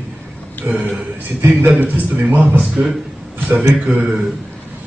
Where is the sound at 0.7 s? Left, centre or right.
Right.